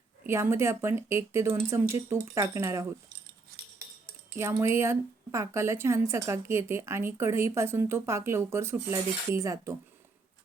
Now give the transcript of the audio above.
यामध्ये आपण 1 ते 2 चमचे तूप टाकणार आहोत. यामुळे या पाकाला छान चकाकी येते आणि कढईपासून तो पाक लवकर सुटला देखील जातो.